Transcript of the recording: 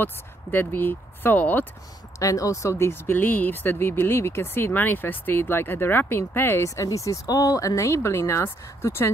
That we thought, and also these beliefs that we believe, we can see it manifested like at a rapid pace, and this is all enabling us to change.